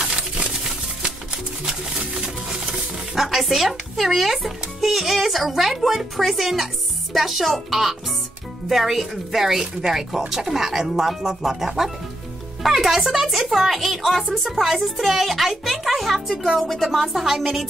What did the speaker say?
Oh, I see him. Here he is. He is Redwood Prison Special Ops. Very, very, very cool. Check him out. I love, love, love that weapon. All right, guys, so that's it for our 8 awesome surprises today. I think I have to go with the Monster High Mini.